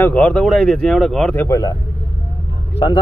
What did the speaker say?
घर त उडाइदिएछ, यहाँ एउटा घर थियो पहिला।